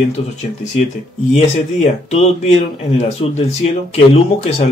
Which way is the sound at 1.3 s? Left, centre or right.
Left.